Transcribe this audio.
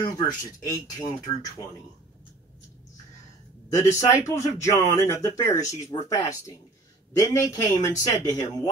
Verses 18 through 20. The disciples of John and of the Pharisees were fasting. Then they came and said to him,